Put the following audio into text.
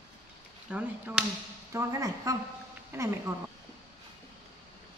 Đó này, cho con này. Cho con cái này không? Cái này mẹ gọt.